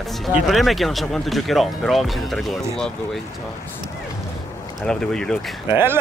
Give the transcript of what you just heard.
Il problema è che non so quanto giocherò, però mi sento tre gol. I love the way he talks. I love the way you look. Bella!